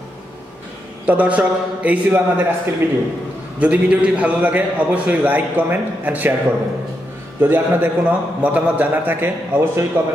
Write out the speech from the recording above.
তো দর্শক, এই ছিল আমাদের আজকের ভিডিও। যদি ভিডিওটি ভালো লাগে অবশ্যই like, comment and share করবেন। যদি আপনাদের কোনো মতামত জানার থাকে অবশ্যই কমেন্ট।